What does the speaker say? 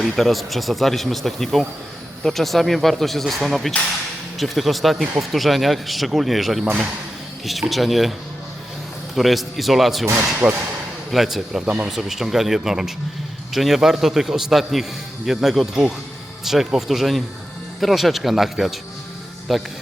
I teraz przesadzaliśmy z techniką, to czasami warto się zastanowić, czy w tych ostatnich powtórzeniach, szczególnie jeżeli mamy jakieś ćwiczenie, które jest izolacją, na przykład plecy, prawda, mamy sobie ściąganie jednorącz, czy nie warto tych ostatnich jednego, dwóch, trzech powtórzeń troszeczkę nachwiać, tak.